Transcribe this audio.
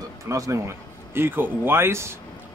Pronounce the name wrong. Iko Uwais.